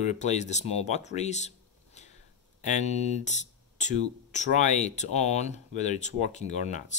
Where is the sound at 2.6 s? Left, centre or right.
Centre.